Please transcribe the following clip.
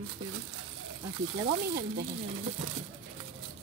Así quedó, mi gente.